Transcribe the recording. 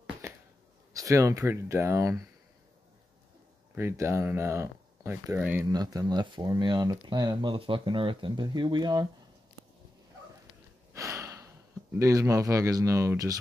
It's feeling pretty down. Pretty down and out. Like there ain't nothing left for me on the planet motherfucking Earth. But here we are. These motherfuckers know just